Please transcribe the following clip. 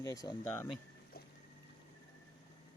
Guys, oh, ang dami.